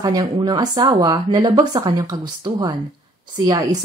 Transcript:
Kanyang unang asawa na labag sa kanyang kagustuhan. Siya ay